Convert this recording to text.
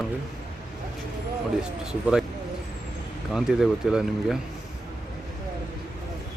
ನೋಡಿ, ಎಷ್ಟು ಸೂಪರಾಗಿ ಕಾಣ್ತಿದೆ, ಗೊತ್ತಿಲ್ಲ ನಿಮಗೆ.